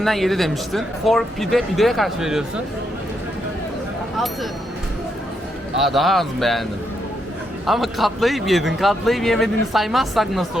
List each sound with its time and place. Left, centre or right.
0.0 s a man's voice: centre
5.7 s a man's voice: centre
7.7 s a man's voice: centre